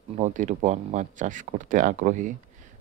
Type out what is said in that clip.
নদীর বোয়াল মাছ চাষ করতে আগ্রহী।